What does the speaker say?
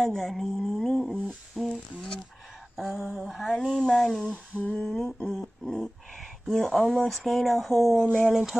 Oh, honey, money, you almost ate a whole Manitoba.